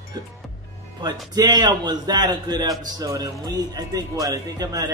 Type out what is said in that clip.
But damn, was that a good episode. And I think I'm at